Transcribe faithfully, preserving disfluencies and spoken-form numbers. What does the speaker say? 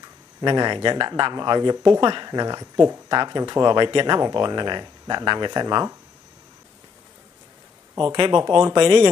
ហ្នឹងហើយយើងដាក់ដាំឲ្យវាពុះហ្នឹងហើយពុះតើខ្ញុំធ្វើអ្វីទៀតណាបងប្អូនហ្នឹងហើយដាក់ដាំវាសិនមក។ OK បងប្អូនពេលនេះ។